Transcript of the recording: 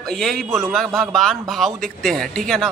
ये ही बोलूंगा, भगवान भाव देखते हैं, ठीक है ना।